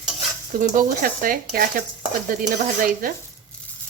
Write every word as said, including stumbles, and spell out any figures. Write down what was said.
तुम्ही बघू शकताय, हे अशा पद्धतीनं भाजायचं.